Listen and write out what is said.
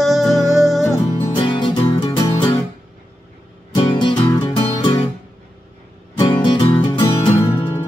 (no speech)